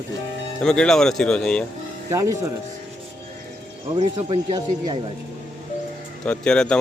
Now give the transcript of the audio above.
તમે કેટલા વર્ષથી રહો છો અહીંયા? 40 વર્ષ, 1985થી આવ્યા છે. તો અત્યારે.